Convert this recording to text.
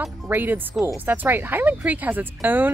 Rated schools. That's right, Highland Creek has its own